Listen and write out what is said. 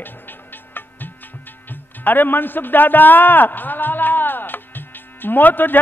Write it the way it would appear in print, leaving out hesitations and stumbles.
अरे मनसुख दादा। हाँ लाला। मो तो।